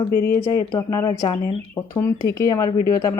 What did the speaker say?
বেরিয়ে যাই এ তো আপনারা জানেন, প্রথম থেকেই আমার ভিডিওতে।